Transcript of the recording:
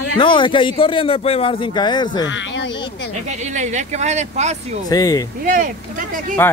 No, es que ahí corriendo se puede bajar sin caerse. Ay, oíste. Es que, y la idea es que baje despacio. Sí. Mire, quítate aquí.